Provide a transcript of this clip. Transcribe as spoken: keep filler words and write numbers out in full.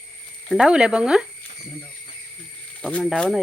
ഉണ്ടാവൂലേ പൊങ്ങ്? പൊങ്ങുണ്ടാവുന്ന.